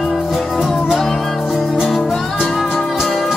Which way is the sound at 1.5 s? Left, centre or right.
Centre.